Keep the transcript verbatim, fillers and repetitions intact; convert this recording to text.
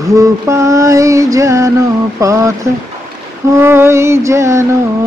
পাই যেন পথ হই যেন।